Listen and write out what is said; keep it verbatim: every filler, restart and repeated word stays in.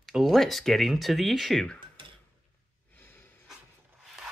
Let's get into the issue.